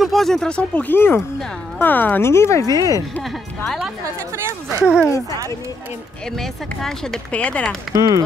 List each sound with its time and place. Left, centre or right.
0.0 s speech: centre
0.9 s speech: left
3.3 s speech: centre
4.8 s speech: centre
6.3 s speech: centre
7.9 s speech: right